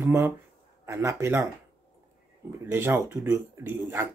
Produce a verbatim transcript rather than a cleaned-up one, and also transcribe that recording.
En appelant les gens autour de, en.